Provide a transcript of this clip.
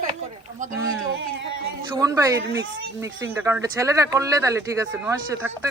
সুমন ভাইয়ের মিক্সিংটা, কারণ এটা ছেলেরা করলে তাহলে ঠিক আছে, নোয়াশে থাকতে।